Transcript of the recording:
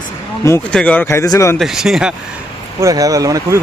মুখ থেকে আর খাইতেছিল, ওখান থেকে নিয়ে পুরো খেয়ে ফেললো, মানে খুবই।